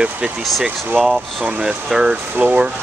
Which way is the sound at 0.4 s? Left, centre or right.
Centre.